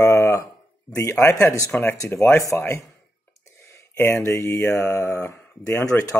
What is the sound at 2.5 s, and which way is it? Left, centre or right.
Speech, left.